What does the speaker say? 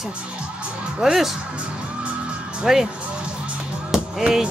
Ловишь? Лови. Эй.